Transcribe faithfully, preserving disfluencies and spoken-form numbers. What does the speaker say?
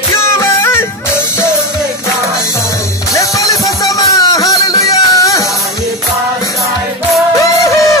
Nepali भाषामा hallelujah.